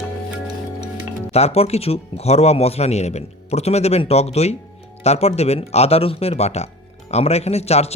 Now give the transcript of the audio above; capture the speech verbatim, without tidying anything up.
তারপর কিছু ঘরোয়া মশলা নিয়ে নেবেন। প্রথমে দেবেন টক দই, তারপর দেবেন আদা রসুনের বাটা। আমরা এখানে চার।